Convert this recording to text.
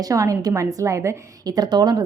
ശേഷമാണ് എനിക്ക് മനസ്സിലായത് ഇത്രത്തോളം.